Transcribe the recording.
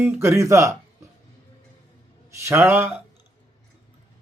करिता शाळा.